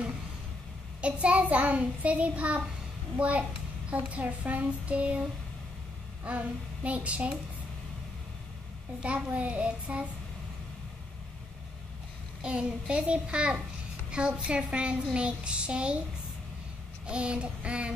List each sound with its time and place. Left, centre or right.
1.0 s a child's voice: right
6.2 s a child's voice: right
9.0 s a child's voice: right
12.4 s a child's voice: centre
17.0 s a child's voice: centre